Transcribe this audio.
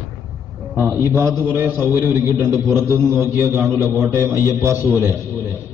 ഈ ഭാഗത്ത് കുറെ സൗകര്യം ഒരുക്കിയിട്ടുണ്ട്. പുറത്തുനിന്ന് നോക്കിയാൽ കാണൂല, കോട്ടയം അയ്യപ്പാസ് പോലെ.